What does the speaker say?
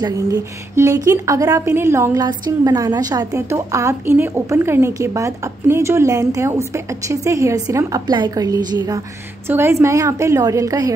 लगेंगे। लेकिन अगर आप इन्हें लॉन्ग लास्टिंग बनाना चाहते हैं तो आप इन्हें ओपन करने के बाद अपने जो लेंथ है उस पर अच्छे से hair serum apply कर लीजिएगा। सो गाइज, मैं यहाँ पे लॉरियल का हेयर